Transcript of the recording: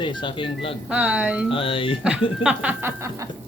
Sa aking vlog. Hi! Hi!